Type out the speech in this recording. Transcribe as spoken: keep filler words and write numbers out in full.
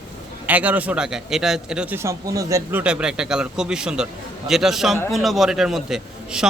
এগারোশো টাকায়। এটা এটা হচ্ছে সম্পূর্ণ জেড ব্লু টাইপের একটা কালার, খুবই সুন্দর, যেটা সম্পূর্ণ বডিটার মধ্যে।